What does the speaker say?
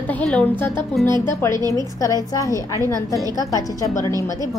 आता हे लोणचं आता पुन्हा एकदा पळीने मिक्स करायचं आहे आणि नंतर एका काचेच्या बरणीमध्ये.